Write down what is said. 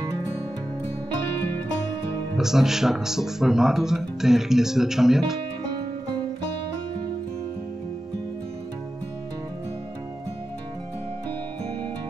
Bastante chácaras formadas, né? Tem aqui nesse loteamento.